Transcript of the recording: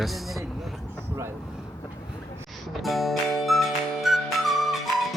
Nereye biliyor musun? Şuraya.